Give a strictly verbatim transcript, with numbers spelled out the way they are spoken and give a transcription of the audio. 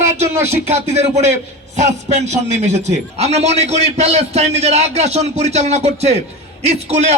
জন্য শিক্ষার্থীদের উপরে সাসপেনশন নেমে এসেছে। আমরা মনে করি প্যালেস্টাইন নিজের আগ্রাসন পরিচালনা করছে স্কুলে।